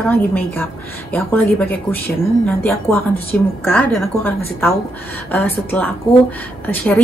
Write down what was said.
Lagi makeup ya, aku lagi pakai cushion. Nanti aku akan cuci muka dan aku akan kasih tahu setelah aku sharing.